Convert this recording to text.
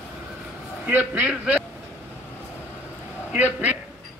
ये फिर से ये फिर।